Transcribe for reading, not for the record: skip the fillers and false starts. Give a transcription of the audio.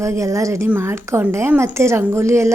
ಇವಾಗೆಲ್ಲ ರೆಡಿ ಮಾಡಿಕೊಂಡೆ. ಮತ್ತು ರಂಗೋಲಿ ಎಲ್ಲ.